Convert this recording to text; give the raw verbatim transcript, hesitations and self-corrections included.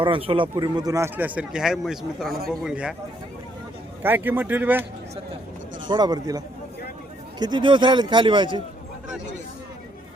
गावरान सोलापुरीमधून असल्यासारखी आहे म्हैस मित्रांनो, बघून घ्या. काय किंमत ठेवली बाय? सोडा बरं तिला. किती दिवस राहिलेत खाली व्हायचे?